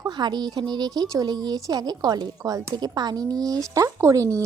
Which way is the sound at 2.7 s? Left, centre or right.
Right.